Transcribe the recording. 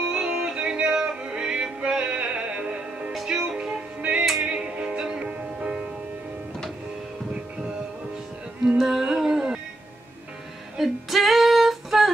Losing every breath you give me. No. A different.